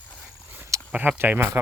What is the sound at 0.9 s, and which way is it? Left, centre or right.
Speech, right.